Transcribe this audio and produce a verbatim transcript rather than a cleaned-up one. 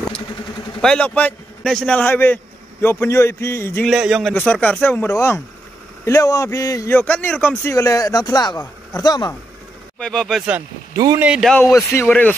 ไปลอกไป National Highway yo pun yo P jing le yong ke sarkar se mu dong ile wa pi yo kan ni kom si le dang thla ko arto ma pai ba pai san du nei daw wasi ware.